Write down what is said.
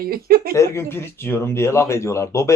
Her gün pirinç yiyorum diye laf ediyorlar.